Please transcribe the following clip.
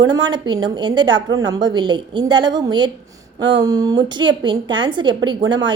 குணமான பின்னும் எந்த டாக்டரும் நம்பவில்லை. இந்த அளவு முற்றிய பின் கேன்சர் எப்படி குணமாகிறது?